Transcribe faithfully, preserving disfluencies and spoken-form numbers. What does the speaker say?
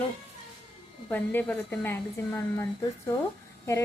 ಬಂದೇ ಬರುತ್ತೆ ಮ್ಯಾಕ್ಸಿಮಮ್ ಅಂತೂ. ಸೊ ಎರಡು.